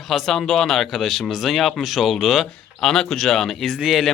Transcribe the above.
Hasan Doğan arkadaşımızın yapmış olduğu ana kucağını izleyelim.